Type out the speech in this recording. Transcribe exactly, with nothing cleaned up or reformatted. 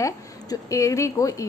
है जो एड़ी को।